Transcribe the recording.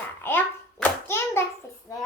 알아요? 이거 게임도 할 수 있어요.